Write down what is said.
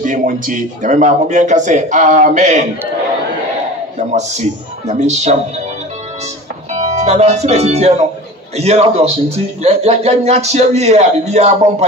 Din mu nti, Nyame ma momeɛnka sɛ amen. Na mo ase, Nyame nhyira mo. Nana, sɛdeɛ ɛsi teɛ no, ɛyɛ no adɔɔso nti yɛnya kyeɛ wie a biribiara bɔ mpa.